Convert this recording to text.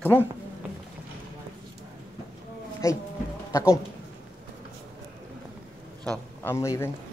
Come on. Hey, Tacón. So I'm leaving.